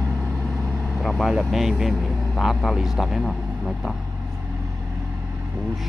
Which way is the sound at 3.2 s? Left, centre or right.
Centre.